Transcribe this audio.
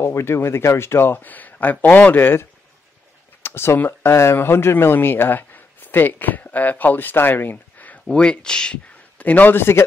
What we're doing with the garage door, I've ordered some 100mm thick polystyrene, which in order to get